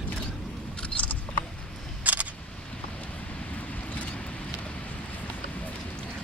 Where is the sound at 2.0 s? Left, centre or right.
Right.